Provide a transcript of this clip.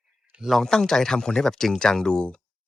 ลองตั้งใจทำคอนเทนต์แบบจริงจังดู